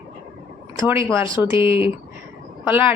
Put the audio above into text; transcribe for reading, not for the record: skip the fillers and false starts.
થોડીક વાર સુધી પલાળી.